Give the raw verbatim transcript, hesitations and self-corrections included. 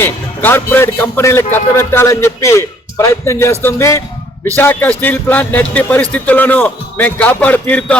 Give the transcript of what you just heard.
Corporate కంపెనీలకు కట్టబెట్టాలని చెప్పి ప్రయత్నం చేస్తుంది. విశాఖ స్టీల్ ప్లాంట్ ఎట్టి పరిస్థితుల్లోనూ మేము కాపాడి తీరుతాం.